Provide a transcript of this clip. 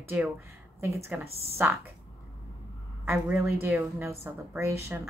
Do. I think it's going to suck. I really do. No celebration.